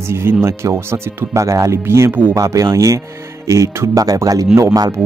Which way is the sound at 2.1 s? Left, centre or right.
Right.